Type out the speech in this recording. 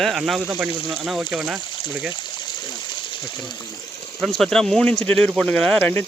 அண்ணாவுக்கு தான் பண்ணி கொடுக்கணும். அண்ணா ஓகேவாண்ணா உங்களுக்கு? ஓகே ஃப்ரெண்ட்ஸ், பார்த்தீங்கன்னா 3 இன்ச் டெலிவரி பண்ணுங்கிறேன். 2 இன்ச்.